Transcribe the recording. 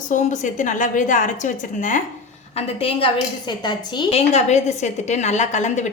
சோம்பு சேர்த்து நல்லா விழுத அரைச்சி வச்சுருந்தேன். அந்த தேங்காய் விழுது சேர்த்தாச்சு. தேங்காய் விழுது சேர்த்துட்டு நல்லா கலந்து.